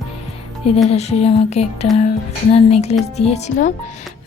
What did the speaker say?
দিদা শাশুড়ি আমাকে একটা সোনার নেকলেস দিয়েছিল।